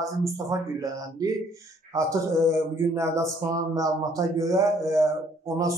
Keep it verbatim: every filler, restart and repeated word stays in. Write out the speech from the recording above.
Mustafa Güllələndir. Artıq e, bu günlərdə açıqlanan məlumata görə e, ona